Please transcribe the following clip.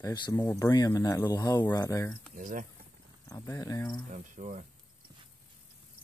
There's some more brim in that little hole right there. Is there? I bet they are. I'm sure.